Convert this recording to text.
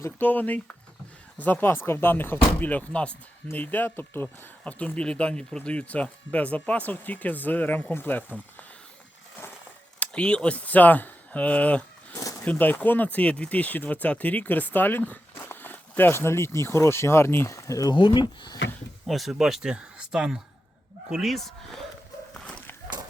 Комплектований. Запаска в даних автомобілях в нас не йде, тобто автомобілі дані продаються без запасок, тільки з ремкомплектом. І ось ця Hyundai Kona, це є 2020 рік, рестайлінг. Теж на літній хорошій гарній гумі. Ось ви бачите стан коліс.